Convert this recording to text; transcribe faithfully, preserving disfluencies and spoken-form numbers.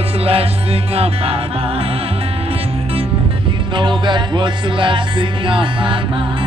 The last thing on my mind. You know that was the last thing on my mind.